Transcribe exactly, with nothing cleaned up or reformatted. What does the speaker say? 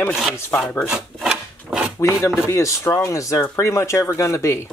Damage these fibers. We need them to be as strong as they're pretty much ever gonna be.